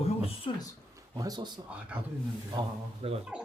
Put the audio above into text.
형 수술했어. 어, 했었어. 아, 나도 했는데. 어, 그래가지고.